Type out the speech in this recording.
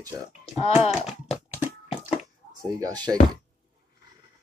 Up. Oh. So you gotta shake it.